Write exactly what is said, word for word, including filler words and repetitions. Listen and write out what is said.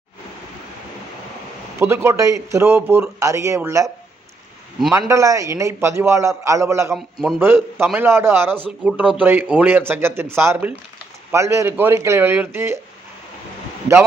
புதுக்கோட்டை திருவப்பூர் அருகே உள்ள மண்டல இணை பதிவாளர் அலுவலகம் முன்பு தமிழ்நாடு அரசு கூட்டுறவுத்துறை ஊழியர் சங்கத்தின் சார்பில் பல்வேறு கோரிக்கைகளை வலியுறுத்தி கவன.